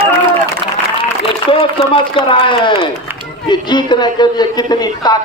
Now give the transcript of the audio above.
ये सोच समझ कर आए हैं कि जीतने के लिए कितनी ताकत।